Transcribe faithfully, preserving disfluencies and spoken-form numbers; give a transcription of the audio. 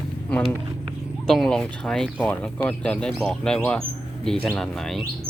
มันต้องลองใช้ก่อนแล้วก็จะได้บอกได้ว่าดีขนาดไหน